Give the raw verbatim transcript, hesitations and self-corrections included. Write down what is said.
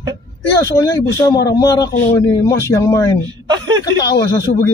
Iya, soalnya ibu saya marah-marah kalau ini Mas yang main. Ketawa saya begitu.